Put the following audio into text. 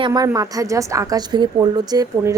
আমার মাথায় জাস্ট আকাশ ভেঙে পড়লো যে পনিরের।